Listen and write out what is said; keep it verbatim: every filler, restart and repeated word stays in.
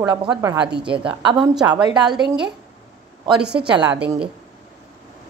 थोड़ा बहुत बढ़ा दीजिएगा। अब हम चावल डाल देंगे और इसे चला देंगे।